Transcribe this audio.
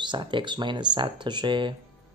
7x minus 7 થશે.